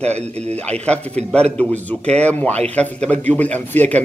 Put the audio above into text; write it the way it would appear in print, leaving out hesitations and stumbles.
هيخفف البرد والزكام وهيخفف التهابات الجيوب الانفيه كمان.